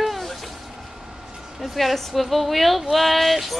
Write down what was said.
It's got a swivel wheel. What?